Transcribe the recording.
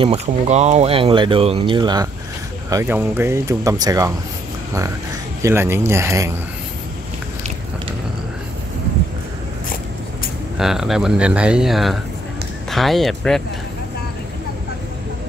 Nhưng mà không có quán ăn lề đường như là ở trong cái trung tâm Sài Gòn, mà chỉ là những nhà hàng. Đây mình nhìn thấy Thái Express.